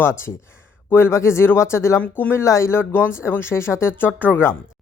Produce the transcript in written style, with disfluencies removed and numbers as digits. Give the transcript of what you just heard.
আছি। কোয়েল পাখি জিরো বাচ্চা দিলাম কুমিল্লা, ইলিয়টগঞ্জ এবং সেই সাথে চট্টগ্রাম।